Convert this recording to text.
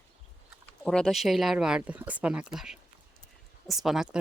Orada şeyler vardı, ıspanaklar. Ispanaklar.